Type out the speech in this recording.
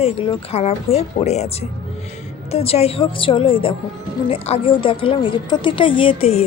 এগুলো খারাপ হয়ে পড়ে আছে। তো যাই হোক, চলো এই দেখো, মানে আগেও দেখালাম, এই যে প্রতিটা ইয়েতে।